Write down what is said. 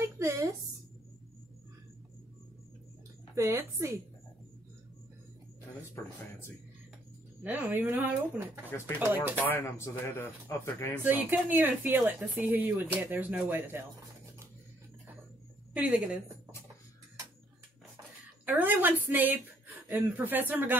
Like this. Fancy. That is pretty fancy. I don't even know how to open it. I guess people weren't buying them, so they had to up their game. So you couldn't even feel it to see who you would get. There's no way to tell. Who do you think it is? I really want Snape and Professor McGonagall.